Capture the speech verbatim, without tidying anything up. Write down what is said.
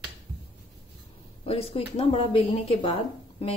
और इसको इतना बड़ा बेलने के बाद मैं।